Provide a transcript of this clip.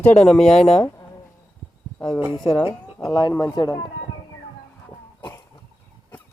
మంచోడేనా మీ ఆయన? అదిగో చూసారా, అలా ఆయన మంచోడంట.